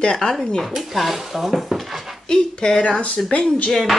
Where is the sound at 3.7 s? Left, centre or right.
Centre.